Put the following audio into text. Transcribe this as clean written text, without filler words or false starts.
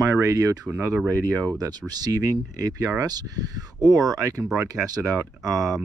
My radio to another radio that's receiving APRS, or I can broadcast it out.